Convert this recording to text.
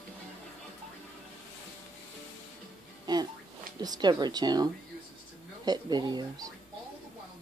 And Discovery Channel, pet videos.